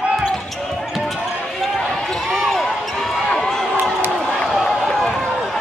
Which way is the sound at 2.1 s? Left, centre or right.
Centre.